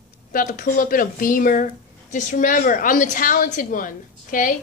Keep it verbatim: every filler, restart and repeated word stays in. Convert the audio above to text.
About to pull up in a Beamer. Just remember, I'm the talented one, okay?